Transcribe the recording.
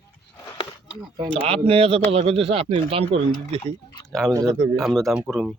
আপনি এত কথা কইতেছে, আপনি দাম করেন দেখি। আমি দাম করুম।